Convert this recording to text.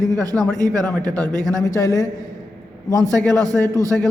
আসলে আমার এই প্যারামিটারটা আসবে। এখানে আমি চাইলে 1 সাইকেল আছে, 2 সাইকেল।